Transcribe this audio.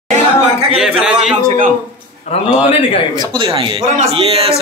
ये विनय जी, कम से कम हम लोग को नहीं दिखाएंगे, सबको दिखाएंगे। ये।